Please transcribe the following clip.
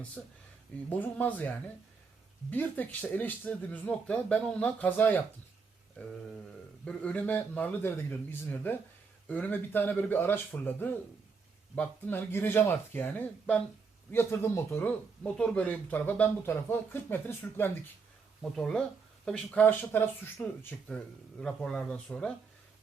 Bozulmaz yani. Bir tek işte eleştirdiğimiz nokta, ben onunla kaza yaptım. Böyle önüme Narlıdere'de gidiyordum İzmir'de. Önüme bir tane böyle bir araç fırladı. Baktım yani gireceğim artık yani. Ben yatırdım motoru. Motor böyle bu tarafa, ben bu tarafa, 40 metre sürüklendik motorla. Tabii şimdi karşı taraf suçlu çıktı raporlardan sonra.